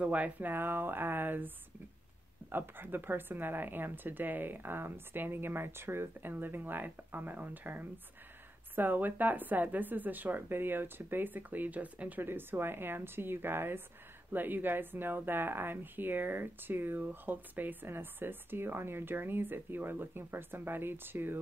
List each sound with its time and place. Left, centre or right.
0.0 s speech: right
2.5 s speech: right
12.3 s a woman's voice: right